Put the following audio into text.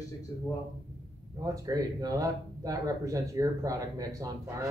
As well. Well, that's great. Now that represents your product mix on farm.